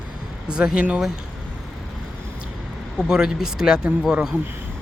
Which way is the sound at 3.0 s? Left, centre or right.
Centre.